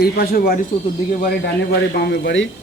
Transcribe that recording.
এই পাশে বাড়ি, চতুর্দিকে বাড়ি, ডানে বাড়ি, বামে বাড়ি।